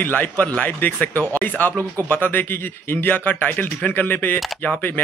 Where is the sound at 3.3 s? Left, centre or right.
Left.